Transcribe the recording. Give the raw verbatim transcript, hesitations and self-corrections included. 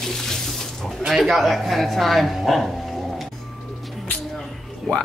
I ain't got that kind of time. Wow.